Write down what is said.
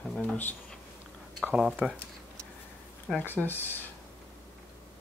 And then just cut off the excess.